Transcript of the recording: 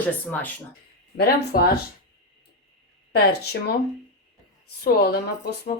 Дуже смачно. Беремо фарш, перчимо, солимо по смаку.